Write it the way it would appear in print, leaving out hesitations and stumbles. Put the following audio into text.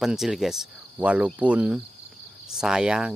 Terpencil guys. Walaupun saya